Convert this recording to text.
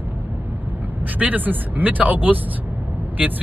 Spätestens Mitte August geht's